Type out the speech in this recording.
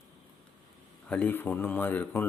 அலீஃப் ஒன்று மாதிரி இருக்கும்.